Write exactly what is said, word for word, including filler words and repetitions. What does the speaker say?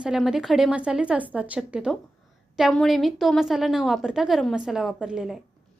मसाल्यामध्ये खडे मसालेच असतात शक्यतो, त्यामुळे मी तो मसाला न वापरता गरम मसाला वापरलेला आहे.